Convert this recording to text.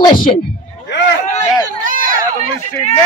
Abolition. Yes. Abolition.